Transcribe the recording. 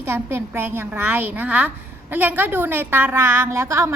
การเปลี่ยนแปลงอย่างไรนะคะนักเรียนก็ดูในตารางแล้วก็เอามา